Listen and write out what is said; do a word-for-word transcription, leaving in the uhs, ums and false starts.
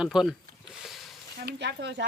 นพ่น ให้มันจับโทรศัพท์.